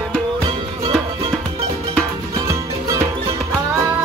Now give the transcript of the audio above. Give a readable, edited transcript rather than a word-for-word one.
(no speech)